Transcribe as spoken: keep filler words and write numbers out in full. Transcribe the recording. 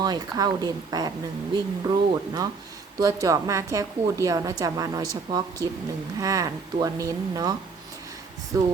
อยเข้าเด่นแปดหนึ่งวิ่งรูดเนาะตัวเจาะมาแค่คู่เดียวเนาะจะมาน้อยเฉพาะกิจหนึ่งห้าตัวเน้นเนาะ